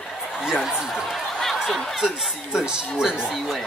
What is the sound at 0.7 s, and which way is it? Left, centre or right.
Speech, centre.